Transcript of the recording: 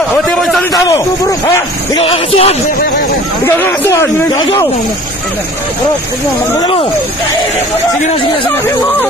O, di ba yung salita mo? Ha? Ikaw kakasuhan! Ikaw kakasuhan! Gago! Bro, huwag mo. Sige na, sige na, sige na.